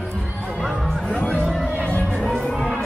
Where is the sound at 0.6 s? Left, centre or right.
Centre.